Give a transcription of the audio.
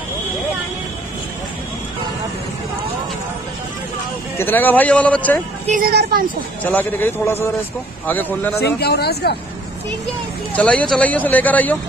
कितने का भाई ये वाला बच्चा है? 30,500। चला के दिखाइए थोड़ा सा जरा इसको, आगे खोल लेना जरा। क्या हो रहा है इसका? चलाइए चलाइए, उसे लेकर आइयो।